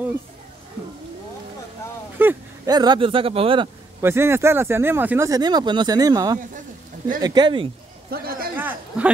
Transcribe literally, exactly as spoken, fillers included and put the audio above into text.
Es rápido, saca para afuera. Pues sí, Estela se anima. Si no se anima, pues no se anima, ¿va? El Kevin. Saca, Kevin.